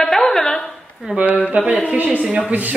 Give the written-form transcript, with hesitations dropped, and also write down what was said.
Papa ou maman? Bon, bah, papa il a triché, il s'est mis en position.